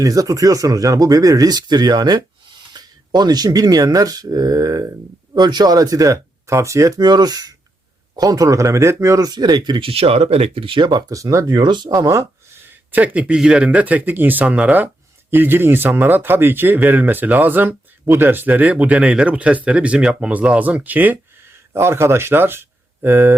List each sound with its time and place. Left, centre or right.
0.0 s speech: right
7.0 s speech: right
11.1 s speech: right
11.4 s speech: right
11.9 s speech: right
12.9 s speech: centre
21.7 s speech: right